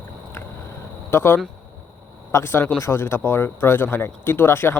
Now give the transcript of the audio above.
তখন পাকিস্তানের কোনো সহযোগিতা পাওয়ার প্রয়োজন হয় নাই। কিন্তু রাশিয়ার।